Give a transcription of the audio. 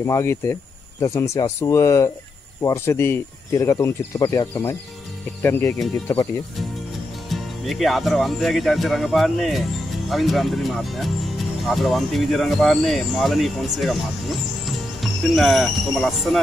ප්‍රේමා ගීතය 1980 වර්ෂයේදී තිරගත වුණු චිත්‍රපටයක් තමයි එක්ටන්ගේ කියන චිත්‍රපටිය. මේකේ ආදරවන්තයාගේ චරිතය රඟපාන්නේ රවීන්ද්‍ර රන්දෙනි මහත්මයා. ආදරවන්තිය විදියට රඟපාන්නේ මාලනී ෆොන්සේකා මහත්මිය. ඉතින් බොහොම ලස්සන.